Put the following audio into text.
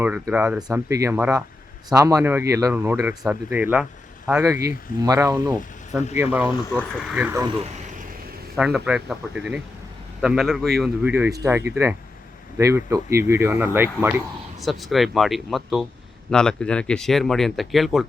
ನೋಡಿರ್ತೀರ, ಆದರೆ ಸಂಪಿಗೆ ಮರ ಸಾಮಾನ್ಯವಾಗಿ ಎಲ್ಲರೂ ನೋಡಿರೋಕ್ಕೆ ಸಾಧ್ಯತೆ ಇಲ್ಲ. ಹಾಗಾಗಿ ಸಂಪಿಗೆ ಮರವನ್ನು ತೋರ್ಸೋಕ್ಕೆ ಅಂತ ಒಂದು ಸಣ್ಣ ಪ್ರಯತ್ನ ಪಟ್ಟಿದ್ದೀನಿ. ತಮ್ಮೆಲ್ಲರಿಗೂ ಈ ಒಂದು ವಿಡಿಯೋ ಇಷ್ಟ ಆಗಿದ್ದರೆ ದಯವಿಟ್ಟು ಈ ವಿಡಿಯೋವನ್ನು ಲೈಕ್ ಮಾಡಿ, ಸಬ್ಸ್ಕ್ರೈಬ್ ಮಾಡಿ ಮತ್ತು 4 ಜನಕ್ಕೆ ಶೇರ್ ಮಾಡಿ ಅಂತ ಕೇಳ್ಕೊಳ್ತಾ.